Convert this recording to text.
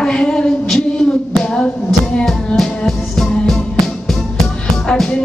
I had a dream about Dan last night. I didn't.